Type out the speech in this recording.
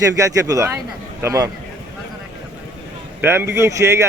Sevkiyat yapıyorlar. Aynen. Tamam. Aynen. Pazar akşamları. Ben bir gün şeye geldim.